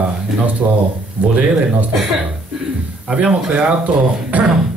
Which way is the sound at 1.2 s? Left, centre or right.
Right.